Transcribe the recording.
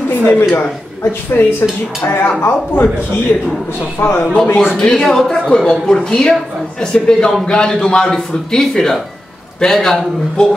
Entender melhor a diferença de alporquia, que o pessoal fala, alporquia é outra coisa. Alporquia é você pegar um galho de uma árvore frutífera, pega um pouco.